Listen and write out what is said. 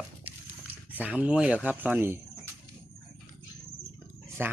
สามหน่วยแล้วครับตอนนี้